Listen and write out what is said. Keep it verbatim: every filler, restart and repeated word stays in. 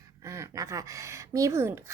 อ่านะคะ มีผื่น